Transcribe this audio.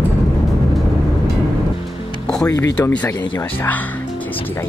恋人岬に来ました。景色がいい。